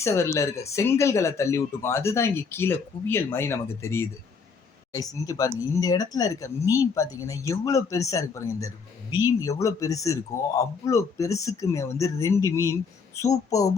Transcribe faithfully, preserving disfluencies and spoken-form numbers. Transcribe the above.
செவரில் இருக்க செங்கல்களை தள்ளி விட்டுக்கும். அதுதான் இங்கே கீழே குவியல் மாதிரி நமக்கு தெரியுது. கைஸ், இங்கே பாருங்க, இந்த இடத்துல இருக்க மீன் பார்த்தீங்கன்னா எவ்வளோ பெருசாக இருக்கு பாருங்க. இந்த பீம் எவ்வளோ பெருசு இருக்கோ அவ்வளோ பெருசுக்குமே வந்து ரெண்டு மீன் சூப்பர்.